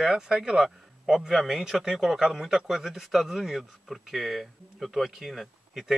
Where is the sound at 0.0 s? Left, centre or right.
Centre.